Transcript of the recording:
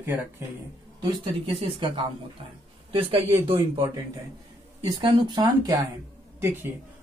के रखे ये। तो इस तरीके से इसका काम होता है। तो इसका ये दो इंपॉर्टेंट है। इसका नुकसान क्या है, देखिए।